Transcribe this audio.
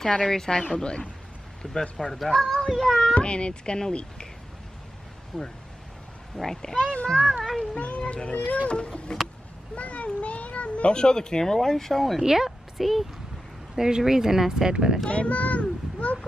It's out of recycled wood. The best part about it. Oh, yeah. And it's gonna leak. Where? Right there. Hey, Mom, I made a move. Mom, I made a move. Don't show the camera. Why are you showing? Yep, see? There's a reason I said what I said. Hey, Mom, look.